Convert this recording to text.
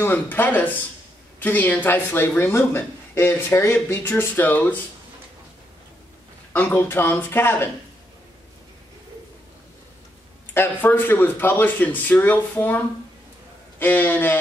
Impetus to the anti-slavery movement. It's Harriet Beecher Stowe's Uncle Tom's Cabin. At first it was published in serial form in